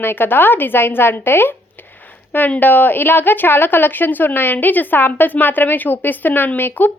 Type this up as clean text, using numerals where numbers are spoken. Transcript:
కదా డిజైన్స్ అంటే. అండ్ ఇలాగా చాలా కలెక్షన్స్ ఉన్నాయండి. జస్ట్ శాంపిల్స్ మాత్రమే చూపిస్తున్నాను మీకు.